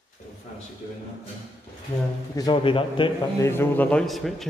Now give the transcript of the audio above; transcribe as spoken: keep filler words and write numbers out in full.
Don't fancy doing that then. Yeah, because there'll be that dip that leaves all the light switches.